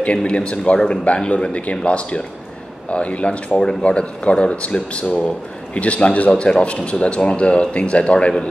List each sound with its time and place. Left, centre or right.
0.0 s a man's voice: left